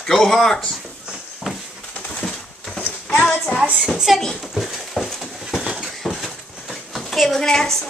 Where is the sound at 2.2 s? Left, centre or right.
Centre.